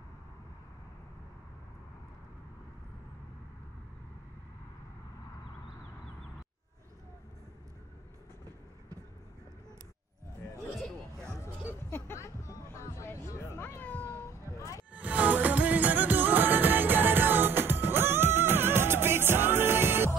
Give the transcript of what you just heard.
What a man gotta do, what a man gotta do to be totally.